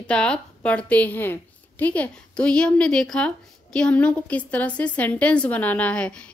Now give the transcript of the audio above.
किताब पढ़ते हैं। ठीक है, तो ये हमने देखा कि हम लोगों को किस तरह से सेंटेंस बनाना है।